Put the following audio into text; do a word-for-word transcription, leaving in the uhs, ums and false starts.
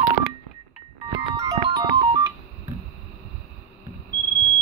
(no speech)